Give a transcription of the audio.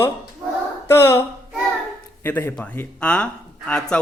त. हे तर हे पहा, हे आ, आचा.